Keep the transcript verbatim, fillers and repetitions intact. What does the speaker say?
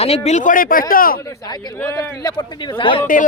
ನನಗೆ ಬಿಲ್ ಕೊಡಿ ಫಸ್ಟ್. ಇಲ್ಲೇ ಕೊಟ್ಟಿದ್ದೀವಿ ಸರ್. ಕೊಟ್ಟಿಲ್ಲ.